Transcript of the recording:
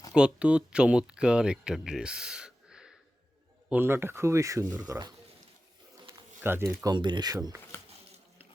কত চমৎকার একটা ড্রেস। ওড়নাটা খুবই সুন্দর করা, কাজের কম্বিনেশন।